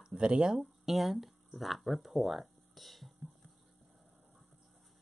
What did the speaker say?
Video and that report.